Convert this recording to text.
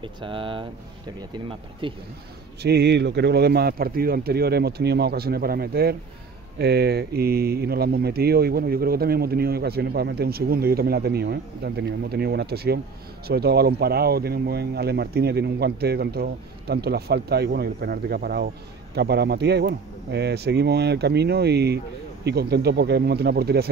Esta teoría tiene más prestigio, ¿no? Sí, creo que los demás partidos anteriores hemos tenido más ocasiones para meter y no la hemos metido. Y bueno, yo creo que también hemos tenido ocasiones para meter un segundo, yo también la he tenido, ¿eh? Hemos tenido buena actuación, sobre todo balón parado, tiene un buen Ale Martínez, tiene un guante tanto la falta y bueno, y el penalti que ha parado Matías. Y bueno, seguimos en el camino y contento porque hemos mantenido una portería.